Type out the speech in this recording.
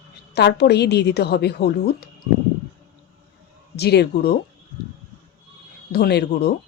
তারপরেই দিয়ে দিতে হবে হলুদ, জিরের গুঁড়ো, ধনের গুঁড়ো।